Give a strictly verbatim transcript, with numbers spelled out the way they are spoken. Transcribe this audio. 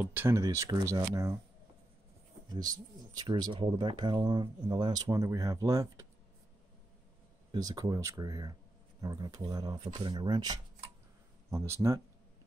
Ten of these screws out now. These screws that hold the back panel on, and the last one that we have left is the coil screw here. Now we're gonna pull that off by putting a wrench on this nut.